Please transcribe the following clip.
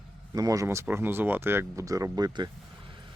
Не можемо спрогнозувати, як буде робити.